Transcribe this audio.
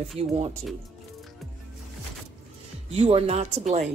If you want to. You are not to blame.